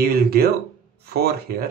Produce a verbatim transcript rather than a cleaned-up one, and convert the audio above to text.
We will give four here.